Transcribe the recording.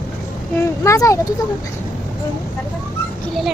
माझा आहे का तुझा? केलेला.